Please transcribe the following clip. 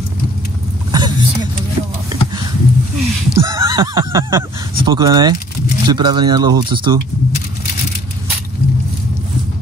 Spokojený? Připravený na dlouhou cestu?